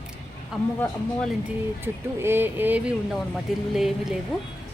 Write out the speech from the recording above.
అమ్మ వాళ్ళ ఇంటి చుట్టూ ఏవి ఉండవు అనమాట, ఇల్లులు ఏమీ లేవు.